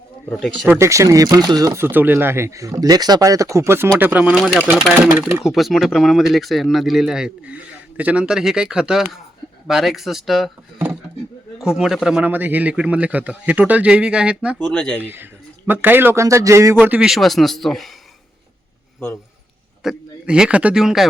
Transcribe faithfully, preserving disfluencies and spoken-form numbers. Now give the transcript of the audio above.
Protection. Protection हे पण सुच सुचवलेलं आहे. लेक्सा पाहिलं तर खूपच मोठ्या प्रमाणामध्ये आपल्याला पाहायला मिळतं. तुम्ही खूपच मोठ्या प्रमाणामध्ये लेक्सा यांना दिलेले आहेत. त्याच्यानंतर हे काही खतं बारा एकसष्ट, खूप मोठ्या प्रमाणामध्ये हे लिक्विडमधले खतं, हे टोटल जैविक आहेत ना? पूर्ण जैविक होतं. मग काही लोकांचा जैविकवरती विश्वास नसतो. बरोबर. तर हे खतं देऊन काय?